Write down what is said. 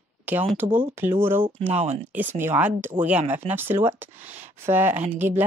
Countable plural noun، اسم يعد وجمع في نفس الوقت، فهنجيب لها.